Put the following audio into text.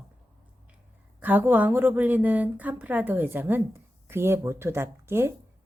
가구왕으로 불리는 캄프라드 회장은 그의 모토답게